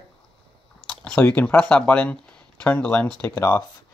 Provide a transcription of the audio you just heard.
So you can press that button, turn the lens, take it off.